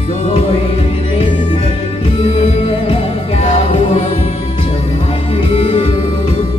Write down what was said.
Rồi đến ngày kia gà buồn chờ anh yêu.